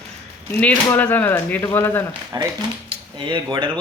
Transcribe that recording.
नीट बोला जाणार, नीट बोला जाणार. अरे, हे घोड्यावर.